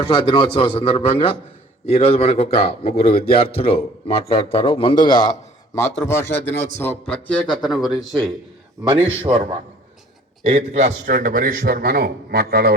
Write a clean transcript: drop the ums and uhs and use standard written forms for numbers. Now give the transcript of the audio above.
భాషా దినోత్సవ సందర్భంగా ఈరోజు మనకు ఒక ముగ్గురు విద్యార్థులు మాట్లాడతారు. ముందుగా మాతృభాషా దినోత్సవ ప్రత్యేకతను గురించి Manish Varma, 8th class student Manish వర్మను మాట్లాడవలసిందిగా.